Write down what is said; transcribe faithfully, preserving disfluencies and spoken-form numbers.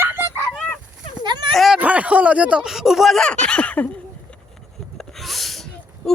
એ ભાઈ, ઓલો જતો, ઊભો થા.